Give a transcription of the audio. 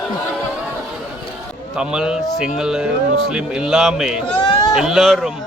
தமிழ், சிங்கள, முஸ்லீம் எல்லாமே எல்லாரும்.